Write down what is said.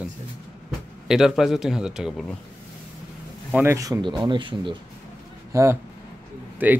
এটার প্রাইসও 3000 টাকা পড়বে। অনেক সুন্দর, অনেক সুন্দর। হ্যাঁ, তো।